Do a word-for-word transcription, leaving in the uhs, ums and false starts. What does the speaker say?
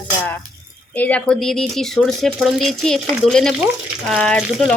এই দেখো, দিয়ে দিয়েছি সর্ষে ফোড়ন দিয়েছি, একটু ডলে নেব আর দুটো।